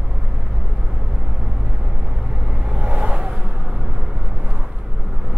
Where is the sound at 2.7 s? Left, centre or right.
Centre.